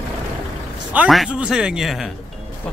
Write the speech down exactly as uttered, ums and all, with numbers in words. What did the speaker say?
아직도 주무세요, 형님.